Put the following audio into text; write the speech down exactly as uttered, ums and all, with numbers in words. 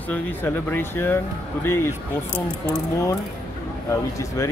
Service celebration. Today is Poson full moon, uh, which is very